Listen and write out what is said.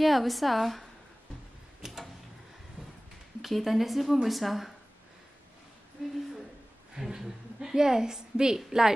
Ya, besar. Okay, tandas dia pun besar. Yes, big, large.